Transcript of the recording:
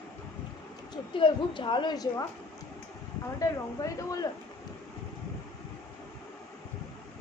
সত্যি করে খুব ঝাল হয়েছে মা। আমারটা লঙ্কা দিতে বললো।